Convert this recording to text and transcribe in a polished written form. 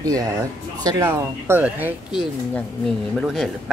เดี๋ยวจะลองเปิดให้กินอย่างนี้ไม่รู้เห็นหรือเปล่า